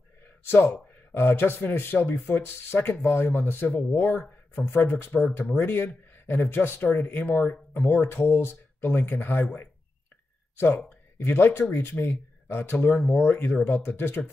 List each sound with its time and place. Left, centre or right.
0.4 s speech: left
11.2 s speech: left
12.7 s speech: left
13.1 s speech: left